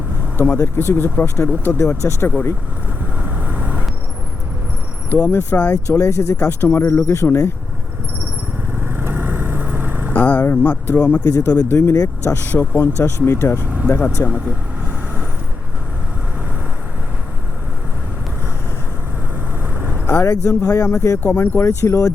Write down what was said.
তোমাদের কিছু কিছু প্রশ্নের উত্তর দেওয়ার চেষ্টা করি। তো আমি প্রায় চলে এসেছি কাস্টমারের লোকেশনে, আর মাত্র আমাকে যেতে হবে 2 মিনিট, 450 মিটার দেখাচ্ছে আমাকে। আর একজন ভাই আমাকে কমেন্ট করেছিল।